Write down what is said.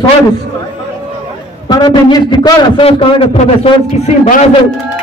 Professores, parabenizo de coração os colegas professores que se embasam.